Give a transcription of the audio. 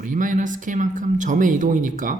2-k만큼 점의 이동이니까.